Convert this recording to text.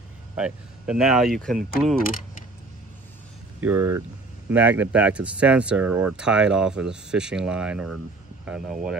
All right, and now you can glue your magnet back to the sensor or tie it off with a fishing line or I don't know, whatever.